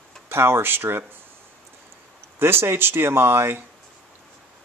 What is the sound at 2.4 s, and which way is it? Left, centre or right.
Speech, right.